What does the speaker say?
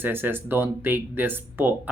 SSS, don't take this po.